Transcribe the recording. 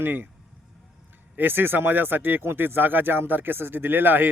SC समाजासाठी 29 जागा ज्या आमदारकीसाठी दिलेल्या आहेत.